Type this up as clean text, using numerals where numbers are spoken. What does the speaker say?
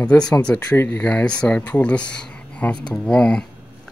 This one's a treat, you guys. So I pulled this off the wall.